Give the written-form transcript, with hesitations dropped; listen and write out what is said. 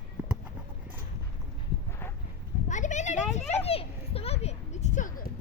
Hadi beyler 3-3 hadi. Mustafa abi 3-3 oldu.